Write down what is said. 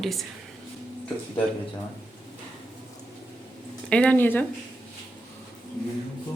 দিছে। তো খিদা পেয়েছে আমার। এটা নিয়ে যাও।